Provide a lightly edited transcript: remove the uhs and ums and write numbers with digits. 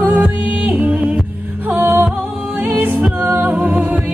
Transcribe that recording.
Always flowing.